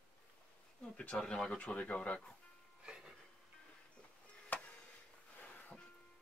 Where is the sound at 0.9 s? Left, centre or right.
Left.